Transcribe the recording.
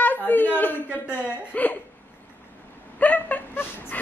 അതിനാണ് നിക്കട്ടെ.